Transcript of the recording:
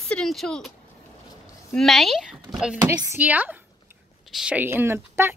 Until May of this year. Just show you in the back.